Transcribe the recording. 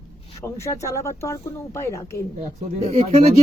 সংসার চালাবার তো আর কোনো উপায় রাখেনি। এখানে যে।